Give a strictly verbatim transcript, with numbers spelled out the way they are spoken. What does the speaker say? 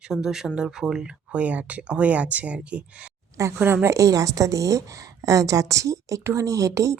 সুন্দর সুন্দর ফুল হয়ে আছে হয়ে আছে আর কি। এখন আমরা এই রাস্তা দিয়ে যাচ্ছি, একটুখানি হেঁটেই।